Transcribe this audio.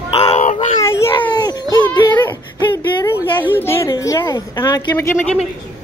All right, yay! He did it. He did it. Yeah, he did it. Yay. Gimme, gimme, gimme.